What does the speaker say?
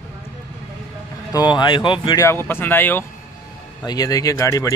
तो I hope video आपको पसंद आई हो। और ये देखिए गाड़ी बढ़िया।